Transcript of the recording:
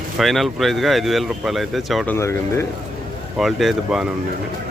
Final ప్రైస్గా 5,000 రూపాయలు అయితే చెప్పడం జరిగింది. క్వాలిటీ అయితే బాగానే ఉంది.